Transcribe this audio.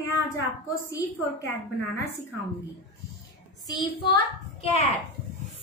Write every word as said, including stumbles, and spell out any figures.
मैं आज आपको सी for cat banana सिखाऊंगी। C for cat.